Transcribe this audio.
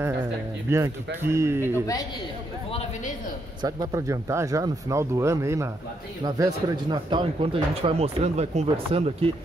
Bianchi, que... Será que dá para adiantar já no final do ano aí, na véspera de Natal, enquanto a gente vai mostrando, vai conversando aqui?